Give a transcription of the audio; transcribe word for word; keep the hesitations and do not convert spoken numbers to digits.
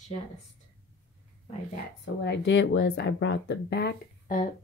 Just by that. So what I did was I brought the back up.